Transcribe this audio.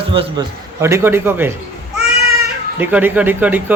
બસ બસ, હવે ડીકો ડીકો કર, ડીકો ડીકો ડીકો ડીકો.